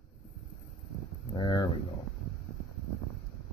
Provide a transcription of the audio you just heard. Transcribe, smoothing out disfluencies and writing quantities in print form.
There we go.